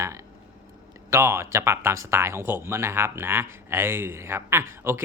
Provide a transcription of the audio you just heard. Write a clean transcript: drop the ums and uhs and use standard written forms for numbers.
ก็จะปรับตามสไตล์ของผมนะครับนะเออนะครับอ่ะโอเค